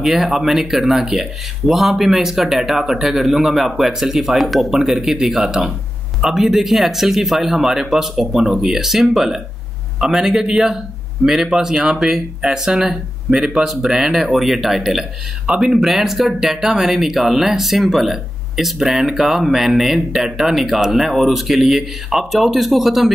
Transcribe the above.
गया है। अब मैंने करना क्या है, वहाँ पे मैं इसका डाटा इकट्ठा कर लूँगा। मैं आपको एक्सेल की फ़ाइल ओपन करके दिखाता हूँ। अब ये देखें, एक्सेल की फ़ाइल हमारे पास ओपन हो गई है, सिंपल है। अब मैंने क्या किया, मेरे पास यहाँ पे एसन है, मेरे पास ब्रांड है और ये टाइटल है। अब इन ब्रांड्स का डाटा मैंने निकालना है, सिंपल है। इस ब्रांड का मैंने डाटा निकालना है और उसके लिए आप चाहो तो इसको ख़त्म भी।